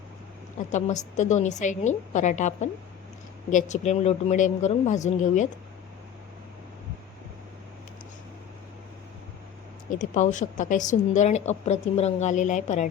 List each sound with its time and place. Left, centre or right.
0.7 s a woman's voice: left
9.9 s a woman's voice: left